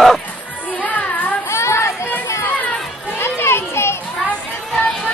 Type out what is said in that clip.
We have Braxton Taft, Braxton Taft.